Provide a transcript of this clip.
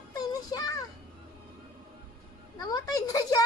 Namatay na siya! Namatay na siya!